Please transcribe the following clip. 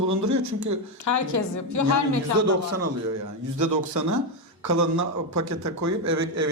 Bulunduruyor çünkü Herkes yapıyor. Her yani %90 mekanda var. alıyor yani. %90'ı kalanını pakete koyup eve.